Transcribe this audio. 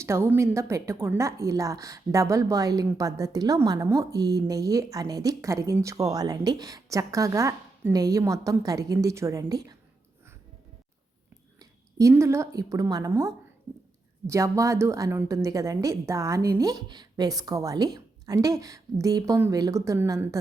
Stove మీద పెట్టకుండా ఇలా డబల్ బాయిలింగ్ పద్ధతిలో మనము ఈ నెయ్యి అనేది కరిగించుకోవాలండి. చక్కగా నెయ్యి మొత్తం కరిగింది చూడండి. ఇందులో ఇప్పుడు మనము జవ్వాదు అని ఉంటుంది కదండి, దానిని వేసుకోవాలి. అంటే దీపం వెలుగుతున్నంత.